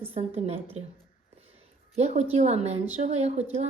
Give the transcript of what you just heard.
Сантиметрів. Я хотіла меншого, я хотіла.